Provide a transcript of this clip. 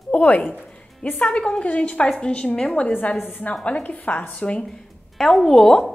Oi! E sabe como que a gente faz pra gente memorizar esse sinal? Olha que fácil, hein? É o O.